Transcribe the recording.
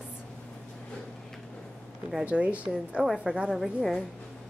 Congratulations. Oh, I forgot over here.